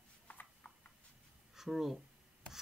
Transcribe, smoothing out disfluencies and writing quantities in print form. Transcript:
输入。